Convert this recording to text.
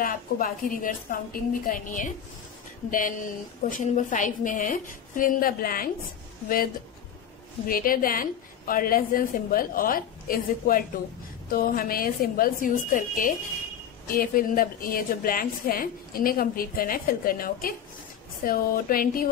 आपको बाकी reverse counting भी करनी है। Then question number 5 में है fill in the blanks with greater than और less than symbol और is equal to. तो हमें सिंबल्स यूज करके ये fill in the ये जो ब्लैंक्स हैं इन्हें कंप्लीट करना है, फिल करना है। ओके, सो 21।